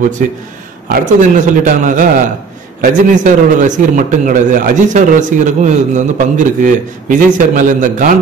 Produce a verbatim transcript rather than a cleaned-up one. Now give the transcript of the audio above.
போச்சு. அடுத்தது என்ன சொல்லிட்டாங்கனாக்கா, ரஜினி சாரோட ரசிகர் மட்டும் கிடையாது, அஜித் சார் ரசிகருக்கும் இதுல வந்து பங்கு இருக்கு. விஜய் சார் மேல இந்த காண்டு.